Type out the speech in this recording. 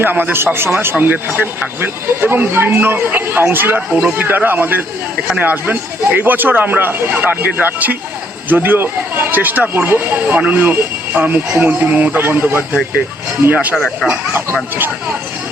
আমাদের সবসময় সঙ্গে থাকেন, থাকবেন এবং বিভিন্ন কাউন্সিলর, পৌরপিতারা আমাদের এখানে আসবেন। এই বছর আমরা টার্গেট রাখছি, যদিও চেষ্টা করব মাননীয় মুখ্যমন্ত্রী মমতা বন্দ্যোপাধ্যায়কে নিয়ে আসার একটা আপ্রাণ চেষ্টা করব।